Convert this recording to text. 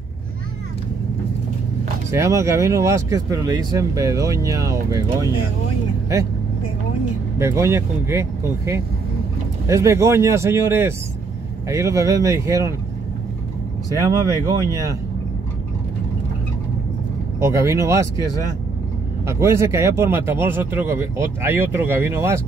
Se llama Gabino Vázquez, pero le dicen Bedoña o Begoña. Begoña. ¿Eh? Begoña. Begoña con G, con G. Es Begoña, señores. Ahí los bebés me dijeron. Se llama Begoña. O Gabino Vázquez, ¿eh? Acuérdense que allá por Matamoros hay otro Gabino Vázquez.